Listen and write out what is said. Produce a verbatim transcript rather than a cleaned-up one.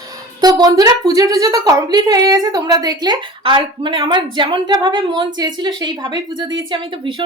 তো বন্ধুরা, পুজো টুজো তো কমপ্লিট হয়ে গেছে, তোমরা দেখলে। আর মানে আমার যেমনটা ভাবে মন চেয়েছিল সেইভাবেই পুজো দিয়েছি। আমি তো ভীষণ।